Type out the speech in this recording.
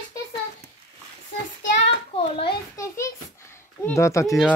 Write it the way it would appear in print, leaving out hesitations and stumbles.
Să stea acolo, este fix. Da, tati.